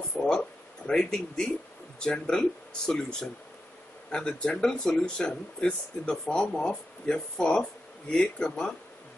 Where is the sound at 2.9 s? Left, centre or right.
Centre.